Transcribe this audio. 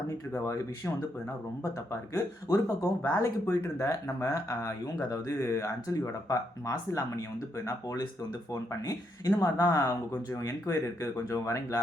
பண்ணிட்டு இருக்க விஷயம் வந்து பார்த்தீங்கன்னா ரொம்ப தப்பா இருக்கு. ஒரு பக்கம் வேலைக்கு போயிட்டு இருந்த நம்ம இவங்க அதாவது அஞ்சலியோட அப்பா மாசிலாமணியை வந்து பார்த்தீங்கன்னா போலீஸ்க்கு வந்து ஃபோன் பண்ணி இந்த மாதிரி தான் அவங்க கொஞ்சம் என்கொயரி இருக்கு, கொஞ்சம் வரீங்களா?